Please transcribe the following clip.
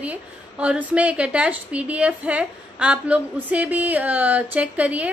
और उसमें एक अटैच्ड PDF है, आप लोग उसे भी चेक करिए।